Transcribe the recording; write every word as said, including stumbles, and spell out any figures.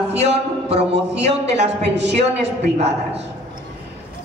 Promoción de las pensiones privadas.